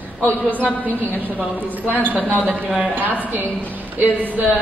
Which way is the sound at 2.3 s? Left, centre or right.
Right.